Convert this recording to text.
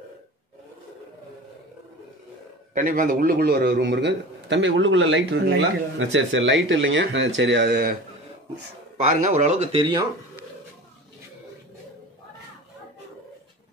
கண்டிப்பாக அந்த உள்ளுக்குள்ளே ஒரு ரூம் இருக்குது. தம்பி உள்ளுக்குள்ளே லைட் இருக்குங்களா? சரி சரி, லைட் இல்லைங்க. சரி, அது பாருங்கள், ஓரளவுக்கு தெரியும்.